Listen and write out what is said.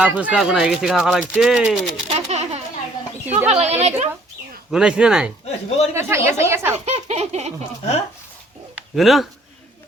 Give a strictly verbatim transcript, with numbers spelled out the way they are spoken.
ফুচকা গোনাই গেছে, খাওয়া লাগছে। গোনাইছে না নাই? গুনো।